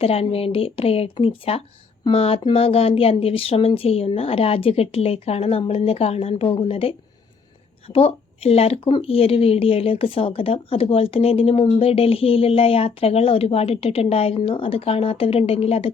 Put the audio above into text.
തരാൻ വേണ്ടി പ്രയത്നിച്ച മഹാത്മാഗാന്ധി അന്ത്യവിശ്രമം ചെയ്യുന്ന രാജ്ഘട്ടിലേക്കാണ് നമ്മളിന്ന് കാണാൻ പോകുന്നത്. അപ്പോൾ എല്ലാവർക്കും ഈ ഒരു വീഡിയോയിലേക്ക് സ്വാഗതം. അതുപോലെ തന്നെ ഇതിനു മുമ്പ് ഡൽഹിയിലുള്ള യാത്രകൾ ഒരുപാട് ഇട്ടിട്ടുണ്ടായിരുന്നു. അത് കാണാത്തവരുണ്ടെങ്കിൽ അത്